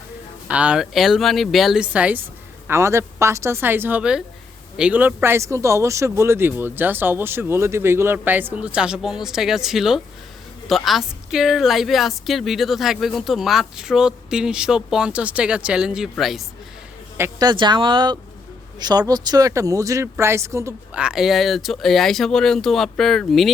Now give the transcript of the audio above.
আর এল মানে 42 সাইজ। আমাদের 5টা সাইজ হবে। এগুলোর প্রাইস কিন্তু অবশ্যই বলে দিব, জাস্ট অবশ্যই বলে দিব, এগুলোর প্রাইস কিন্তু 450 টাকা ছিল। তো আজকের লাইভে, আজকের ভিডিওতে থাকবে কিন্তু মাত্র 350 টাকা চ্যালেঞ্জিং প্রাইস। একটা জামা সর্বোচ্চ একটা মজুরির প্রাইস কিন্তু আইসা পরে কিন্তু আপনার মিনিমাম।